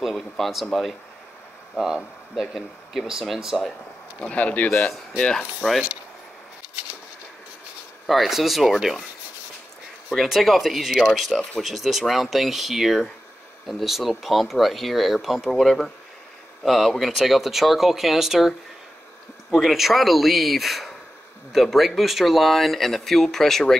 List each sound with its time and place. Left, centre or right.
0.0 s speech: centre
1.8 s speech: centre
4.2 s speech: left
5.6 s speech: centre
8.1 s speech: centre
10.0 s speech: centre
11.2 s speech: centre
11.6 s speech: centre
19.5 s speech: centre